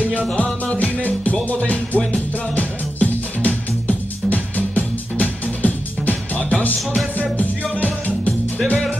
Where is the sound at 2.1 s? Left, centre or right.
Left.